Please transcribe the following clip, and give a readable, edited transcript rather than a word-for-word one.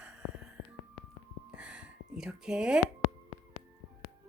이렇게.